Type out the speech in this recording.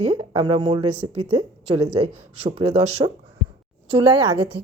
দিয়ে আমরা মূল রেসিপিতে চলে যাই। সুপ্রিয় দর্শক, চুলায় আগে থেকে।